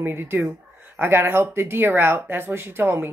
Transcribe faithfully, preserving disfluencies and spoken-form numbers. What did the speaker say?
Me to do. I gotta help the deer out. That's what she told me.